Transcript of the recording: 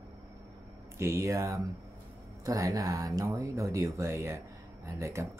Chị có thể là nói đôi điều về lời cảm.